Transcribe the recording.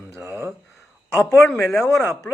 समजा आपण मेल्यावर आपलं.